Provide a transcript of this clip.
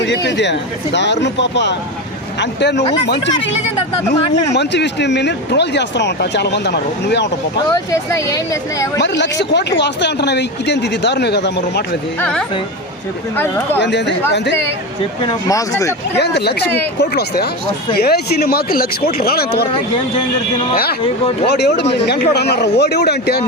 చెప్పింది దారుణ పాప. అంటే నువ్వు మంచు విష్ణుని ట్రోల్ చేస్తున్నావు అంట చాలా మంది అన్నారు. నువ్వేమంటావు పాప? ట్రోల్ చేసినా ఏం చేసినా ఎవరు మరి 1,00,000 కోట్లు వస్తాయి అంటున్నావు, ఇదేంటి ఇది దారుణమే కదా మరి నువ్వు మాట్లాడేది? ఆ? అదిగో. ఏంది, ఏంది, ఏంది? వస్తే. ఏంది 1,00,000 కోట్లు వస్తాయా? ఏ సినిమాకి 1,00,000 కోట్లు రాలేంతవరకు. గేమ్ చేంజర్ ఏ? ఓడేవుడు మెంటలోడు అన్నారు. ఓడేవుడు అంటే.